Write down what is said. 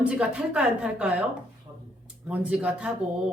먼지가 탈까요, 안 탈까요? 먼지가 타고.